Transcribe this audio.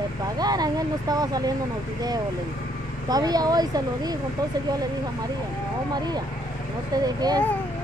Le pagaran, él no estaba saliendo en los videos, le dije. Todavía hoy se lo dijo, entonces yo le dije a María, no María, no te dejes.